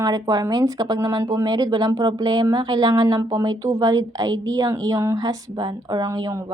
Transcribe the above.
Mga requirements, kapag naman po married, walang problema. Kailangan lang po may 2 valid ID ang iyong husband or ang iyong wife.